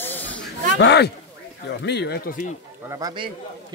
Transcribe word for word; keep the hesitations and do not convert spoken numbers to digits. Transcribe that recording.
¡Ay! Dios mío, esto sí. Hola, papi.